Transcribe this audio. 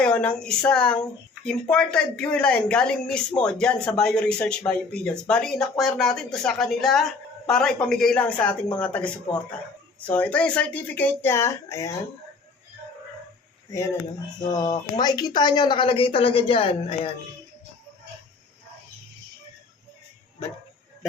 Ng isang imported pure line galing mismo dyan sa Bio Research Bio Pigeons. Bali, in-acquire natin to sa kanila para ipamigay lang sa ating mga taga-suporta. So, ito yung certificate niya. Ayan. Ayan ano. So, kung makikita nyo, nakalagay talaga dyan. Ayan.